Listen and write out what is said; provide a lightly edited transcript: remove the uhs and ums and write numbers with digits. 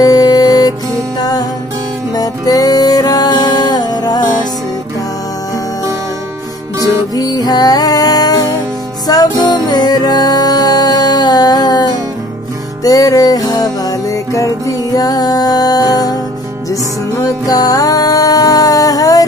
देखता मैं तेरा रास्ता, जो भी है सब मेरा तेरे हवाले कर दिया। जिस्म का हर।